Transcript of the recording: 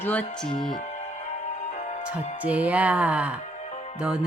주었지. 첫째야, 너는